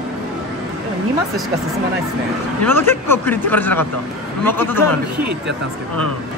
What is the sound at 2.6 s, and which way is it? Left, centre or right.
Speech, centre.